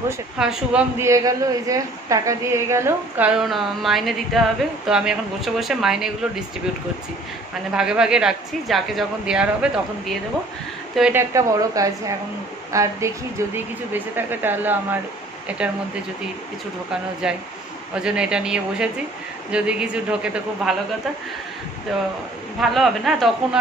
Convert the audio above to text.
বসে। হ্যাঁ, শুভম দিয়ে গেল, এই যে টাকা দিয়ে গেল, কারণ মাইনে দিতে হবে। তো আমি এখন বসে বসে মাইনেগুলো ডিস্ট্রিবিউট করছি, মানে ভাগে ভাগে রাখছি, যাকে যখন দেওয়ার হবে তখন দিয়ে দেবো। তো এটা একটা বড় কাজ এখন। আর দেখি যদি কিছু বেঁচে থাকে তাহলে আমার এটার মধ্যে যদি কিছু ঢোকানো যায়, ওই জন্য এটা নিয়ে বসেছি। যদি কিছু ঢোকে তো খুব ভালো কথা, তো ভালো হবে না তখন।